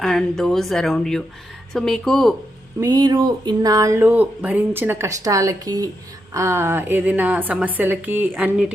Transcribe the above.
And those around you. So మీరు ఇన్నాళ్ళు భరించిన కష్టాలకి, ఏదైనా సమస్యలకి అన్నిటికీ.